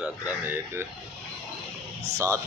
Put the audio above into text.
यात्रा में एक 7।